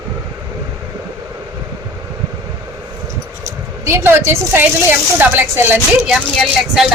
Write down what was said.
దీంట్లో వచ్చేసి సైజులు M to XXL అండి. M, L, XL,